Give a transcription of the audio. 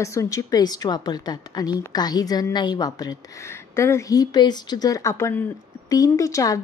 लसूणची paste वापरतात आणि काही जण नाही वापरत. तर ही पेस्ट जर आपण 3 ते 4